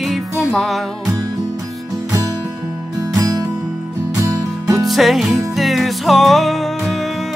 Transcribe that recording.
For miles. We'll take this heart.